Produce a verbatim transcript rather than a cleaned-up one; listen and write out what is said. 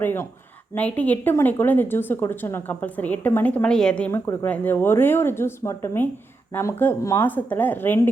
குறையும். நைட்டு எட்டு மணிக்குள்ளே இந்த ஜூஸை குடிச்சிடணும் கம்பல்சரி. எட்டு மணிக்கு மேலே எதையுமே குடிக்கக்கூடாது. இந்த ஒரே ஒரு ஜூஸ் மட்டுமே நமக்கு மாதத்தில் ரெண்டு.